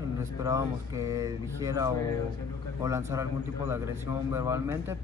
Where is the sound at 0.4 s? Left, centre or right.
Centre.